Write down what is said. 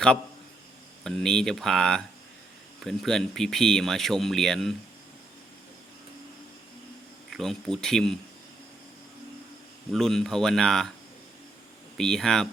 ครับ วันนี้จะพา เพื่อนๆพี่ๆมาชมเหรียญ หลวงปู่ทิม รุ่นภาวนา ปี